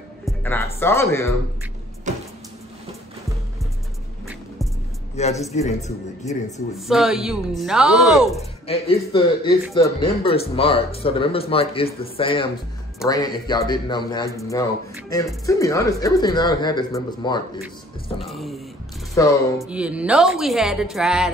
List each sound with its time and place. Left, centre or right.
0.2 s music: centre
0.7 s speech: centre
5.1 s speech: left
6.9 s a woman's voice: centre
8.6 s speech: centre
18.2 s a woman's voice: centre
19.2 s speech: centre
19.7 s a woman's voice: centre